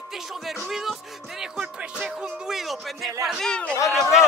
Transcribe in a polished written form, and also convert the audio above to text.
Destello de ruidos, te dejo el pellejo hundido, pendejo ardido.